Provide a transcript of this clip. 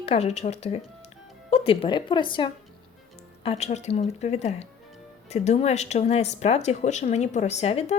Каже чортові: "От і бери порося". А чорт йому відповідає: "Ти думаєш, що вона і справді хоче мені порося віддати?"